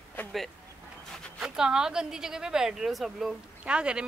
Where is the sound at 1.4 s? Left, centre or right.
Centre.